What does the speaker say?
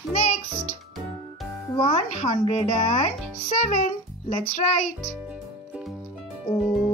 Next, 107. Let's write. O.